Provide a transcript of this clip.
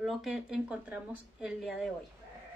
Lo que encontramos el día de hoy.